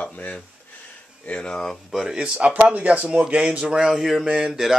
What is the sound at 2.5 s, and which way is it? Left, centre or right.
Speech, right.